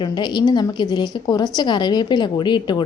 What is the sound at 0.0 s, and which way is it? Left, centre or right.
A woman's voice, centre.